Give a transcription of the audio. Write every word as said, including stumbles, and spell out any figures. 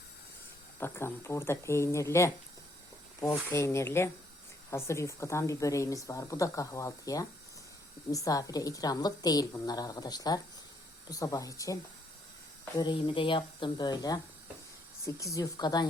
Bakın burada peynirli, bol peynirli hazır yufkadan bir böreğimiz var. Bu da kahvaltıya. Misafire ikramlık değil bunlar arkadaşlar. Bu sabah için böreğimi de yaptım böyle. sekiz yufkadan.